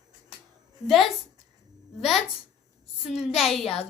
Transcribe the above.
Wednesday yaz.